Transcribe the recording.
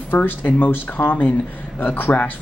First and most common crash.